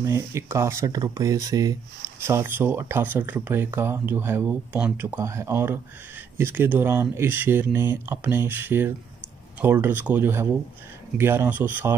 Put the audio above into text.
में 61 रुपये से 768 रुपये का जो है वो पहुंच चुका है और इसके दौरान इस शेयर ने अपने शेयर होल्डर्स को जो है वो 1160।